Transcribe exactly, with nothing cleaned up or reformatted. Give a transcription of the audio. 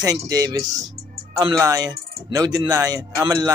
Tank Davis. I'm lying, no denying. I'm a lion.